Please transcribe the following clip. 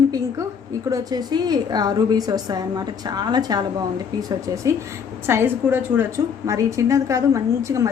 Pink, ఇక్కడ వచ్చేసి rubies వస్తాయన్నమాట. చాలా చాలా బాగుంది పీస్ వచ్చేసి. సైజ్ కూడా చూడొచ్చు, మరి చిన్నది కాదు, మంచిగా.